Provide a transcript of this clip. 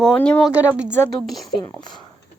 Bo nie mogę robić za długich filmów.